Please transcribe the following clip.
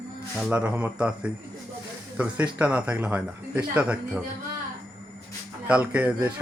আল্লাহর রহমত তো আছেই, তবে চেষ্টা না থাকলে হয় না, চেষ্টা থাকতে হবে। কালকে যে।